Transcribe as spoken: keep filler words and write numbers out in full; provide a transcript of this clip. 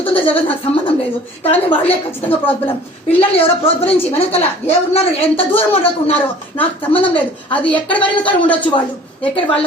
జరుగుతుందో జరగదు నాకు సంబంధం లేదు. కానీ వాళ్ళే ఖచ్చితంగా ప్రోద్బలం. పిల్లలు ఎవరో ప్రోద్బలించి వెనకల ఎవరున్నారో, ఎంత దూరం వరకు ఉన్నారో నాకు సంబంధం లేదు. అది ఎక్కడ వెనకాల ఉండొచ్చు వాళ్ళు, ఎక్కడ వాళ్ళ.